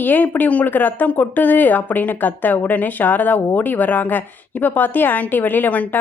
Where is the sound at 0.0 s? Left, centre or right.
Left.